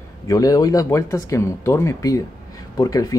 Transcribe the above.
Yo le doy las vueltas que el motor me pida, porque al final